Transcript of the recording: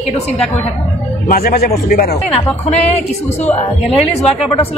সেইটো চিন্তা কৰি থাকোঁ। মাজে মাজে বস্তু দিবা। এই নাটকখনে কিছু কিছু গেলেৰীলৈ যোৱাৰ কাৰবাত।